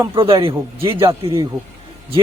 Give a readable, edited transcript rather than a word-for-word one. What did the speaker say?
সম্প্রদায়েরই হোক, যে জাতিরই হোক, যে